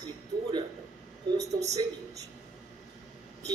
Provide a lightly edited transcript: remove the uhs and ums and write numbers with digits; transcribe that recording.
Escritura consta o seguinte: que